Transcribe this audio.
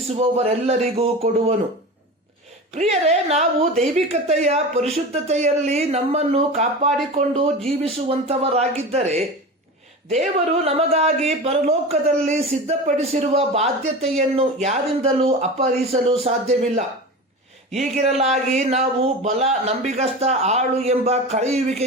ಪ್ರೀತಿಸುವವರೆಲ್ಲರಿಗೂ ಕೊಡುವನು. ಪ್ರಿಯರೇ, ನಾವು ದೈವಿಕತೆಯ ಪರಿಶುದ್ಧತೆಯಲ್ಲಿ ನಮ್ಮನ್ನು ಕಾಪಾಡಿಕೊಂಡು ಜೀವಿಸುವಂಥವರಾಗಿದ್ದರೆ, ದೇವರು ನಮಗಾಗಿ ಪರಲೋಕದಲ್ಲಿ ಸಿದ್ಧಪಡಿಸಿರುವ ಬಾಧ್ಯತೆಯನ್ನು ಯಾರಿಂದಲೂ ಅಪಹರಿಸಲು ಸಾಧ್ಯವಿಲ್ಲ. ಹೀಗಿರಲಾಗಿ ನಾವು ಬಲ ನಂಬಿಗಸ್ತ ಆಳು ಎಂಬ ಕರೆಯುವಿಕೆ.